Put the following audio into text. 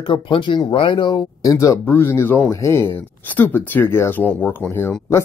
Punching Rhino, ends up bruising his own hand. Stupid tear gas won't work on him. Let's